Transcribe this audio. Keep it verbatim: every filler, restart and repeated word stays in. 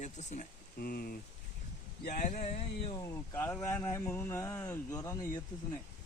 येतच नाही. हम्म. यायला हे काळं रान आहे म्हणून जोरानं येतच नाही.